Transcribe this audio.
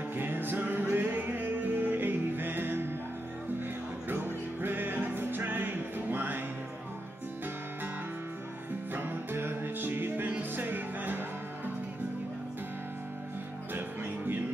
As a raven, I broke the bread and drank the wine from a that she'd been saving, left me in.